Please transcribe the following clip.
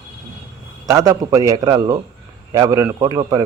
దాదాపు 10 ఎకరాల్లో 52 కోట్ల రూపాయల.